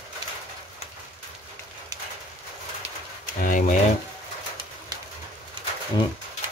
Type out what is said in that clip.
Hai miếng. Ừ.